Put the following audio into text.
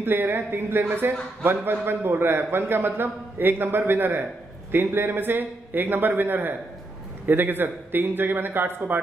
Player हैं, तीन player में से 1 1 1 बोल रहा है। 1 का मतलब एक नंबर विनर है, तीन प्लेयर में से एक नंबर विनर है। ये देखिए सर, तीन जगह मैंने कार्ड्स को बांट।